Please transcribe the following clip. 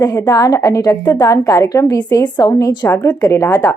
દેહદાન અને રક્તદાન કાર્યક્રમ વિશે સૌને જાગૃત કરેલા હતા.